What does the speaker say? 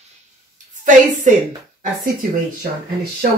Facing a situation and it's showing.